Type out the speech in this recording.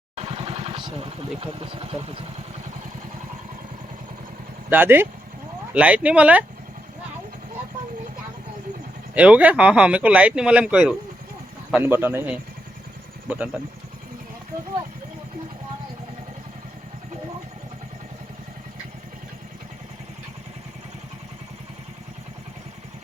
સારું દેખાતું છે. ચાલો ચાલો. દાદી, લાઈટ નહીં મળે એવું કે? હા, મેં કો લાઈટ નહીં મળે એમ કર્યું. પાણી બટન નહીં અહીંયા, બટન પાણી.